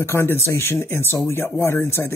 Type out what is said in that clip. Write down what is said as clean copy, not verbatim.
condensation, and so we got water inside the